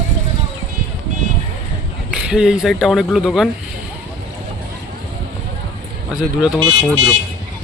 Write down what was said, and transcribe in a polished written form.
এই সাইডটা অনেকগুলো দোকান, আর সেই দূরে তোমাদের সমুদ্র।